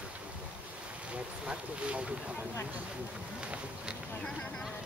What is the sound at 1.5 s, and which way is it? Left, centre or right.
Speech, right.